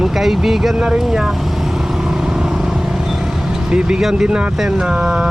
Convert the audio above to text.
Kaibigan na rin niya. Bibigyan din natin na.